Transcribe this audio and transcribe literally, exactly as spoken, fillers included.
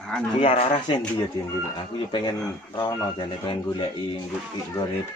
Iki arah-arah sing ndi ya, Din? Aku yo pengen rono jane, pengen goleki nggone.